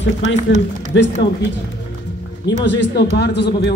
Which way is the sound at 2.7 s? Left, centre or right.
Left.